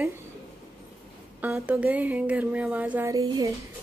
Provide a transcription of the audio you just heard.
आ तो गए हैं, घर में आवाज़ आ रही है।